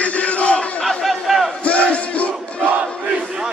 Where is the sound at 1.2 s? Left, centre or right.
Centre.